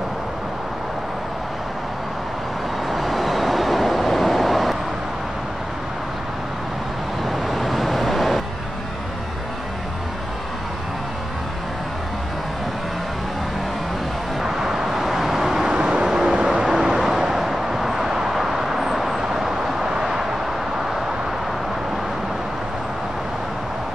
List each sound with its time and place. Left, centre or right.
2.9 s vehicle: centre
7.2 s vehicle: centre
14.4 s vehicle: centre
15.7 s vehicle: right